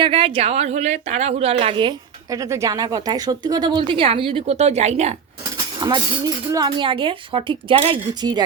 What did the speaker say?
জায়গায় যাওয়ার হলে তাড়াহুড়া লাগে, এটা তো জানা কথাই। সত্যি কথা বলতে কি, আমি যদি কোথাও যাই না, আমার জিনিসগুলো আমি আগে সঠিক জায়গায় গুছিয়ে রাখি।